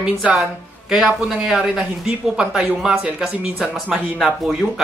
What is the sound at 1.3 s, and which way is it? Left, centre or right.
Speech, centre.